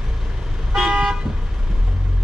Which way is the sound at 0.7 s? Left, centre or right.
Centre.